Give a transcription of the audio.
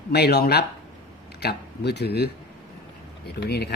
ไม่รองรับ กับมือถือ เดี๋ยวดูนี่นะครั